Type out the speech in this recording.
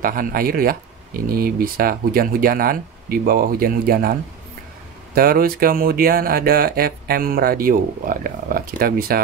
Tahan air ya. Ini bisa hujan-hujanan, di bawah hujan-hujanan. Terus kemudian ada FM radio. Ada, kita bisa